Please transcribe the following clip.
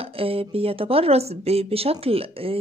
بيتبرز بشكل.